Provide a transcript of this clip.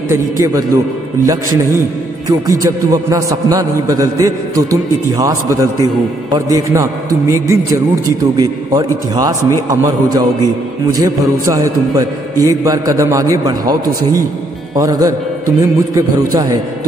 तरीके बदलो, लक्ष्य नहीं, क्योंकि जब तुम अपना सपना नहीं बदलते तो तुम इतिहास बदलते हो। और देखना, तुम एक दिन जरूर जीतोगे और इतिहास में अमर हो जाओगे। मुझे भरोसा है तुम पर, एक बार कदम आगे बढ़ाओ तो सही। और अगर तुम्हें मुझ पे भरोसा है तो।